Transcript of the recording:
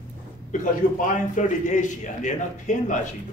Because you're buying 30 days here and they're not penalizing you.